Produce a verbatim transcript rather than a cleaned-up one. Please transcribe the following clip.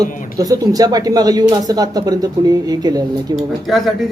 तसं तुमच्या पाठीमागे येऊन असं का आतापर्यंत कुणी हे केलेलं नाही की बाबा? त्यासाठी.